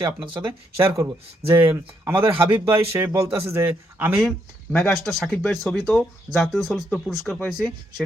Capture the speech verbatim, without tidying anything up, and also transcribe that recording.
আপনাদের সাথে শেয়ার করব। যে আমাদের হাবিব ভাই সে বলতেছে যে আমি মেগাস্টার সাকিব ভাইয়ের ছবিতেও জাতীয় চলচ্চিত্র পুরস্কার পাইছি। সে।